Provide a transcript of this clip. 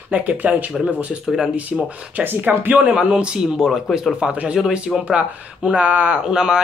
Non è che Pjanic per me fosse sto grandissimo, cioè sì, campione ma non simbolo, è questo il fatto. Cioè se io dovessi comprare una